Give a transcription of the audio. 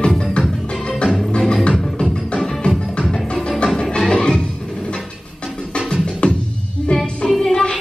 ماشي.